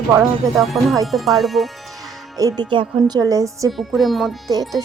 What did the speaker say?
বড় হবে তখন হয়তো পারবো। এইদিকে এখন চলে এসেছে পুকুরের মধ্যে। তো।